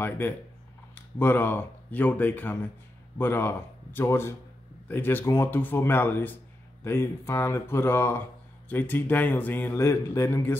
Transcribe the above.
Like that. But your day coming. But Georgia, they just going through formalities. They finally put JT Daniels in, letting him get